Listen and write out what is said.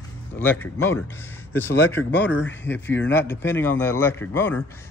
Electric motor. This electric motor, if you're not depending on that electric motor,